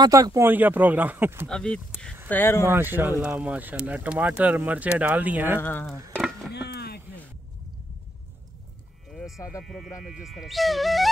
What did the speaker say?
कहाँ तक पहुंच गया प्रोग्राम? अभी तैयार। माशाल्लाह माशाल्लाह, टमाटर मिर्चें डाल दिए हैं। हाँ। सादा प्रोग्राम है जिस तरह।